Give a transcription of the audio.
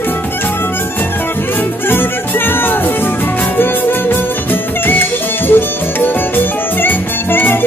And David Krause.